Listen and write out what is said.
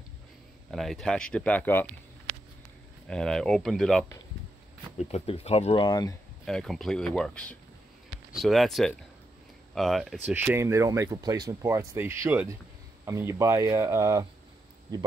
And I attached it back up and I opened it up. We put the cover on and it completely works. So that's it. It's a shame they don't make replacement parts. They should. I mean, you buy